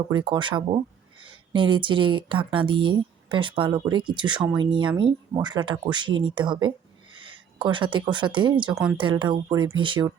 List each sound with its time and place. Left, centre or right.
0.1 s a woman's voice: centre
8.7 s speech: centre
9.0 s a woman's voice: centre